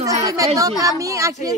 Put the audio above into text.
Si me toca a mí, aquí.